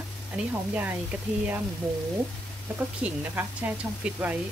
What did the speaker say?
อันนี้หอมใหญ่กระเทียม หมู แล้วก็ขิงนะคะ แช่ช่องฟิตไว้